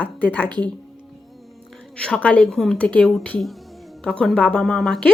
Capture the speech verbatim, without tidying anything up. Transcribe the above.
কাঁদতে থাকি। সকালে ঘুম থেকে উঠি, তখন বাবা মা আমাকে।